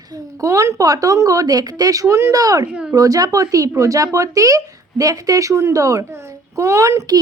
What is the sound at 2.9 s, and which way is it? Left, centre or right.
A woman's voice, right.